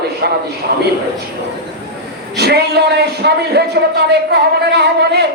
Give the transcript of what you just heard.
সারা দেশ সামিল হয়েছিল। সেই লড়াই সামিল হয়েছিল তারেক রহমানের আহ্বানে।